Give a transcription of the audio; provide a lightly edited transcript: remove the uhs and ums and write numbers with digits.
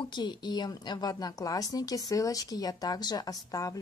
И в Одноклассники ссылочки я также оставлю.